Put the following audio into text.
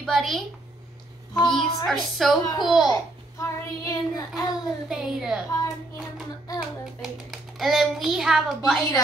Everybody, these are so cool. Party in the elevator. Party in the elevator. And then we have a button.